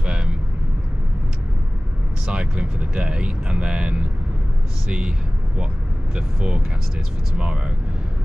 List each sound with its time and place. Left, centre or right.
0.0 s vehicle: right
2.2 s speech: right
6.1 s speech: right